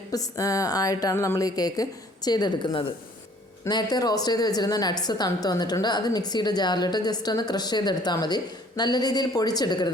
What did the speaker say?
ആയിട്ടാണ് നമ്മൾ ഈ കേക്ക് ചെയ്തെടുക്കുന്നത്. നേരത്തെ റോസ്റ്റ് ചെയ്ത് വെച്ചിരുന്ന നട്ട്സ് തണുത്ത് വന്നിട്ടുണ്ട്. അത് മിക്സിയുടെ ജാറിലിട്ട് ജസ്റ്റ് ഒന്ന് ക്രഷ് ചെയ്തെടുത്താൽ മതി. നല്ല രീതിയിൽ പൊടിച്ചെടുക്കരുത്.